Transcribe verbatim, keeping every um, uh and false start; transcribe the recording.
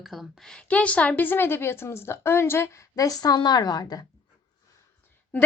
Bakalım. Gençler, bizim edebiyatımızda önce destanlar vardı.